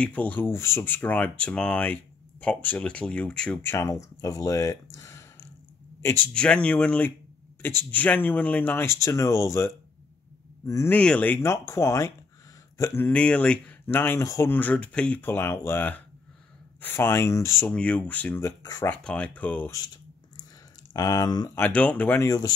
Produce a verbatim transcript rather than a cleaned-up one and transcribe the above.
People who've subscribed to my poxy little YouTube channel of late. It's genuinely, it's genuinely nice to know that nearly, not quite, but nearly nine hundred people out there find some use in the crap I post. And I don't do any other